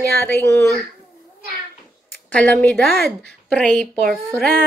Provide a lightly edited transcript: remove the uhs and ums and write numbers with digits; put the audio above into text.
Nangyaring kalamidad. Pray for